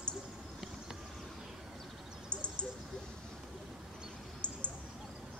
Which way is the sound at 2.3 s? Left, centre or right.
Left.